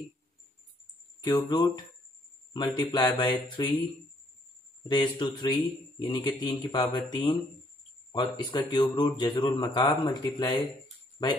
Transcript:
Cube root multiply by 3 raise to 3 यानी कि 3 की पावर 3 और इसका क्यूब रूट जज़रुल मकाब मल्टीप्लाई बाय।